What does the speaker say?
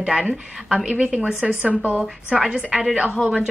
Done. Everything was so simple. So I just added a whole bunch